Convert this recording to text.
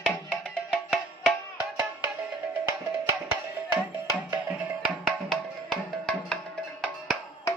(no speech)